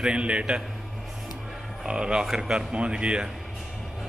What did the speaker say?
Train late है और आखिरकार पहुंच गई है।